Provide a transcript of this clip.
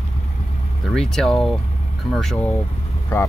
The retail commercial property.